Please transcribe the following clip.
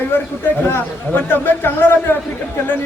रविवारी कुठे खेळा, पण तब्येत चांगला राहते क्रिकेट खेळल्याने.